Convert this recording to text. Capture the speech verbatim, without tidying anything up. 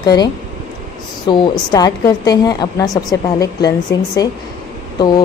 करें। सो, स्टार्ट करते हैं अपना सबसे पहले क्लेंजिंग से। तो।